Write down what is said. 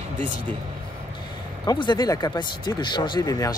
des idées. Quand vous avez la capacité de changer l'énergie